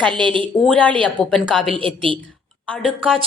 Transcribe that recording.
കല്ലേലി ഊരാളി അപ്പൂപ്പൻകാവിൽ എത്തി അടുക്ക.